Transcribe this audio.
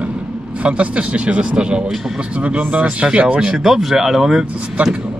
Fantastycznie się zestarzało i po prostu wygląda świetnie. Zestarzało się dobrze, ale one... To jest tak.